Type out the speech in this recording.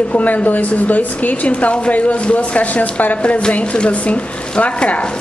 Encomendou esses dois kits, então veio as duas caixinhas para presentes assim, lacradas.